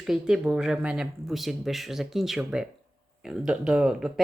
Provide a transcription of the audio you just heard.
Йти, бо вже в мене бусик би ж закінчив би до.